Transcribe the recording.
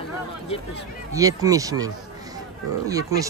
70 ming. 70.